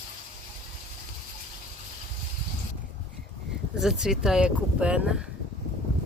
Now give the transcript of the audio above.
Зацвітає купена.